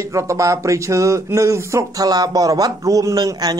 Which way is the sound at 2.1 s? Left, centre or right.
Right.